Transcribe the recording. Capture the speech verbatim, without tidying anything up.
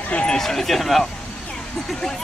He's trying to get him out.